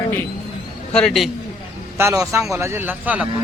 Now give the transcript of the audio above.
खर्डी, तालुका सांगोला, जिल्हा सोलापूर.